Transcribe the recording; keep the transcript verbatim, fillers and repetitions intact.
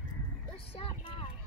What's up now?